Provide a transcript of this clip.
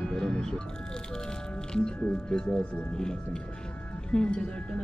バラの肉とデザートは乗りませんか？うん。